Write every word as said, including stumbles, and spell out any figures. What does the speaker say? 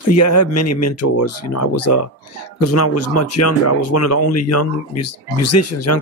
Yeah, I have many mentors. You know, I was, uh, because when I was much younger, I was one of the only young mus- musicians, young.